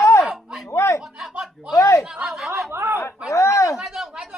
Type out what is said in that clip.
เว้ย เฮ้ย เฮ้ย